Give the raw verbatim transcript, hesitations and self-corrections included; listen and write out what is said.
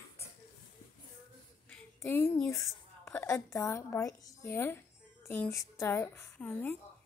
Then you put a dot right here. Then you start from it.